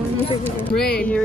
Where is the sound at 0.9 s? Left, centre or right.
Centre.